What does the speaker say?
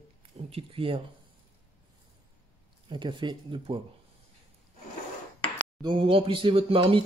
Une petite cuillère à café de poivre. Donc vous remplissez votre marmite.